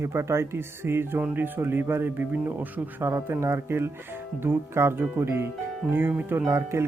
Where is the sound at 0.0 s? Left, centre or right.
Right.